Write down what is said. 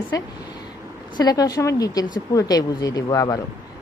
সেলাই করার সময় ডিটেলসে পুরোটাই বুঝিয়ে দেবো আবারও।